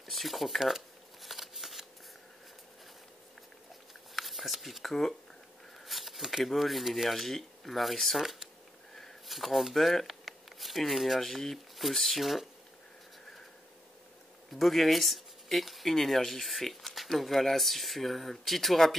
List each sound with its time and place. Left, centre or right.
0.0 s shuffling cards: centre
4.1 s a sound: centre
5.9 s speech: centre
14.5 s speech: centre